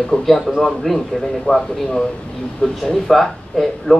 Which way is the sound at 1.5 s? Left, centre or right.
Left.